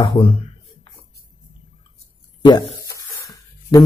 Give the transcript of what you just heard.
Tahun. Ya.